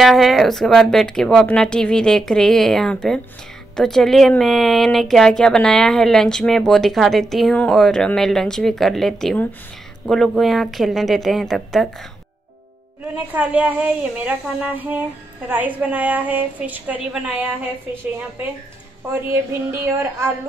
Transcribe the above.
है। उसके बाद बैठ के वो अपना टीवी देख रही है यहाँ पे। तो चलिए मैंने क्या क्या बनाया है लंच में वो दिखा देती हूँ और मैं लंच भी कर लेती हूँ। गोलू को यहाँ खेलने देते हैं तब तक। गोलू ने खा लिया है, ये मेरा खाना है। राइस बनाया है, फिश करी बनाया है, फिश यहाँ पे, और ये भिंडी और आलू।